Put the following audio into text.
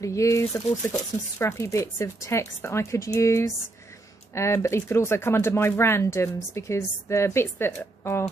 Use. I've also got some scrappy bits of text that I could use, but these could also come under my randoms, because the bits that are